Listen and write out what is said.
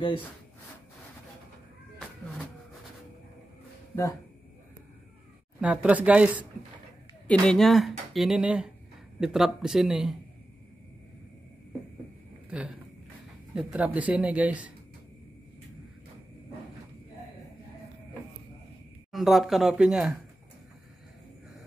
Guys. Dah. Nah, terus guys, ininya ini nih diterap di sini. Tuh. Diterap di sini guys. Nerap kanopinya.